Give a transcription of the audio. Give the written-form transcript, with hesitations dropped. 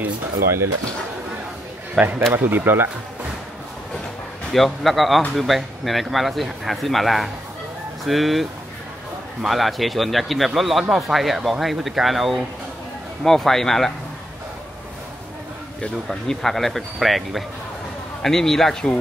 อร่อยเลยแหละ ไปได้วัตถุดิบเราละ เดี๋ยวแล้วก็อ๋อลืมไปไหนๆก็มาแล้วซื้อหาซื้อหมาลา ซื้อ หมาลาเชชวนอยากกินแบบร้อนๆหม้อไฟอ่ะบอกให้ผู้จัดการเอา หม้อไฟมาละ เดี๋ยวดูก่อนนี่ผักอะไรแปลกๆอีกไหม อันนี้มีรากชู